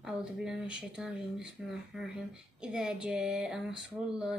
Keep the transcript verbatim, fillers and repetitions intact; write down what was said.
أعوذ بالله من الشيطان الرجيم. بسم الله الرحمن الرحيم. إذا جاء نصر الله.